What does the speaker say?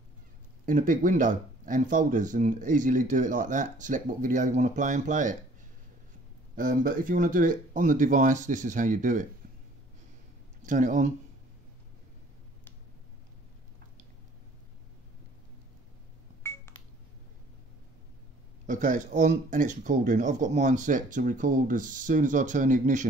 in a big window and folders, and easily do it like that. Select what video you want to play and play it. But if you want to do it on the device, this is how you do it. Turn it on. Okay, it's on and it's recording. I've got mine set to record as soon as I turn the ignition.